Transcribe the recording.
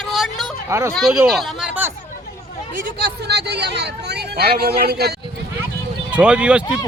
રોડનું આ રસ્તો જોવો. અમારે બસ બીજું કશું ના જોઈએ અમારે પાણીનું. પાળા 6 દિવસથી.